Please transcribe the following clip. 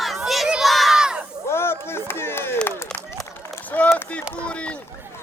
Оплески! Шостий курінь.